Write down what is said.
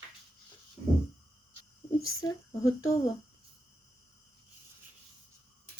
І все, готово.